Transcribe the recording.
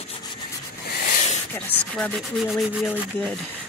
Gotta scrub it really, really good.